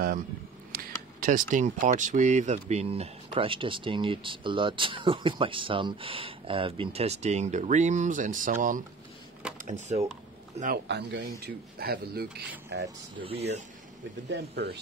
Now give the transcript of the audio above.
testing parts with. I've been crash testing it a lot with my son. I've been testing the rims and so on. And so now I'm going to have a look at the rear with the damper.